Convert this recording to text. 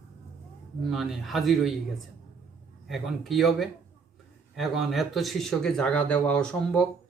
মানে হাজির হয়ে গেছেন। এখন কি হবে? এখন এত শিষ্যকে জায়গা দেওয়া অসম্ভব।